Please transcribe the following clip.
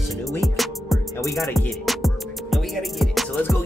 It's a new week, and we gotta get it. And we gotta get it. So let's go.